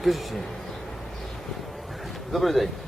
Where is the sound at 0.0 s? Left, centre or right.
Centre.